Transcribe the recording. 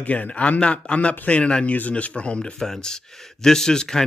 Again, I'm not planning on using this for home defense. This is kind